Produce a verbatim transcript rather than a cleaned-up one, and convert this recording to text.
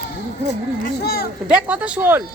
দেখ কত শোল।